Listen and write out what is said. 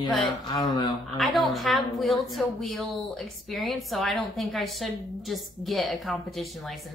Yeah, I don't know. I don't have wheel-to-wheel experience, so I don't think I should just get a competition license.